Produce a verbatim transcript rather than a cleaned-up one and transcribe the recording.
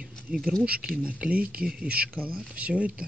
Игрушки, наклейки и шоколад. Все это.